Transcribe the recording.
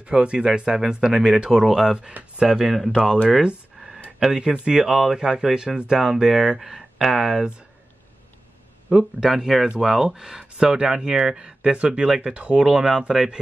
Proceeds are 7, so then I made a total of $7. And then you can see all the calculations down there as, down here as well. So down here, this would be like the total amount that I paid.